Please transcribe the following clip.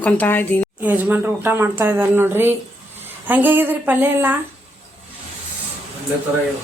ಮಾಡ್ಕೊತಾ ಇದ್ದೀನಿ. ಯಜಮಾನ್ರು ಊಟ ಮಾಡ್ತಾ ಇದ್ದಾರೆ ನೋಡ್ರಿ. ಹೆಂಗಾಗಿದ್ರಿ ಪಲ್ಯ ಎಲ್ಲ? ಒಳ್ಳೆ ಥರ.